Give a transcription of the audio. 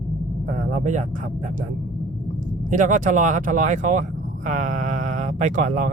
เราไม่อยากขับแบบนั้น นี่เราก็ชะลอครับชะลอให้เขาไปก่อนเรา